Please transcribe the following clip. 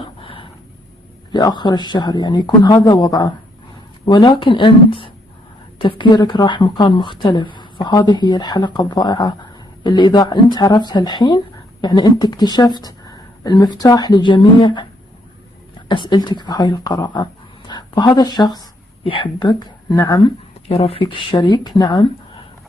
لآخر الشهر، يعني يكون هذا وضعه. ولكن أنت تفكيرك راح مكان مختلف. فهذه هي الحلقة الضائعة اللي إذا أنت عرفتها الحين، يعني أنت اكتشفت المفتاح لجميع أسئلتك في هاي القراءة. فهذا الشخص يحبك، نعم، يرى فيك الشريك، نعم.